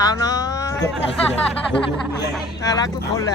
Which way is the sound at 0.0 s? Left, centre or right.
Centre.